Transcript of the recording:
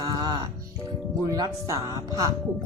บุญรักษาพระคุ้ม